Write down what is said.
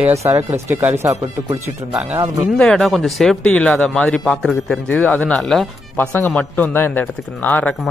சரக்கு அடிச்சுட்டு கறி சாப்பிட்டு குளிச்சுட்டு இருந்தாங்க. இந்த இடம் கொஞ்சம் சேஃப்டி இல்லாத மாதிரி பார்க்கறதுக்கு தெரிஞ்சுது. அதனால பசங்க மட்டும்தான் இந்த இடத்துக்கு நான் ரெக்கமெண்ட்.